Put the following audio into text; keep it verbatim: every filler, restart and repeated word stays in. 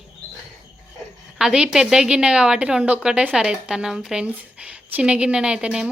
అది పెద్ద గిన్నె కాబట్టి రెండు ఒక్కటేసారి ఎత్తున్నాం ఫ్రెండ్స్. చిన్న గిన్నెనైతేనేమో.